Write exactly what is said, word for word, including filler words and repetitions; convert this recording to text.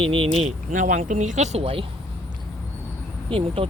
นี่นี่นี่นาวังตรงนี้ก็สวย นี่มึงโต